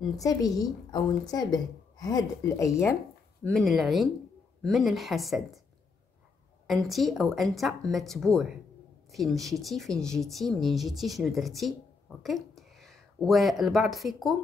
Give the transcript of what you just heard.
انتبهي أو انتبه هاد الأيام من العين، من الحسد. أنت أو أنت متبوع، فين مشيتي، فين جيتي، منين جيتي، شنو درتي. OK. والبعض فيكم.